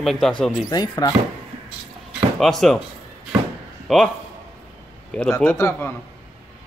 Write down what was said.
Como é que tá a ação dele? Bem fraco. Ó a ação. Ó. Pera um pouco. Tá travando.